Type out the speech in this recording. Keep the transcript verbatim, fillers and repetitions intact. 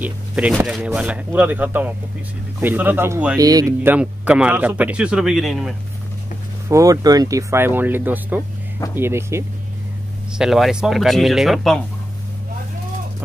ये प्रिंट रहने वाला है। पूरा दिखाता हूँ आपको पीस, ये खूबसूरत अब हुआ है एकदम कमाल का प्रिंट, पच्चीस रुपए की रेंज में, four twenty five only दोस्तों। ये देखिए सलवार इस प्रकार मिलेगा। बम।